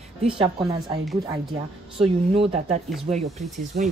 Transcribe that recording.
These sharp corners are a good idea, so you know that that is where your pleat is. When you